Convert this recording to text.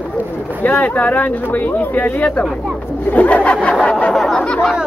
Я это оранжевый и фиолетовый.